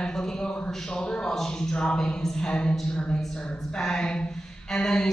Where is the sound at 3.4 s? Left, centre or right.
Centre.